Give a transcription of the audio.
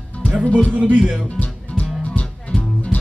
Everybody's gonna be there.